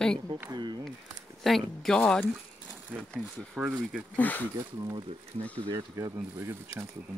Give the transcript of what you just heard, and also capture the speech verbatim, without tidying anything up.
Thank, Hopefully we won't. Thank God. The other thing is, the further we get, closer we get to them, the more they're connected they are together, and the bigger the chance of them.